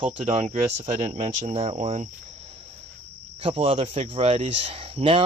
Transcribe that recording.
Coltadon Gris, if I didn't mention that one. A couple other fig varieties. Now